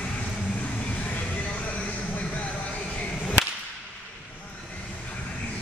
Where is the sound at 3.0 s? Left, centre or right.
Left.